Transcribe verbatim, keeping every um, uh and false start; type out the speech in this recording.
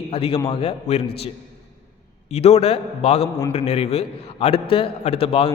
அதிகமாக உயர்ந்துச்சு. இதோட பாகம் ஒன்று நிறைவு. அடுத்த அடுத்த பாகம்.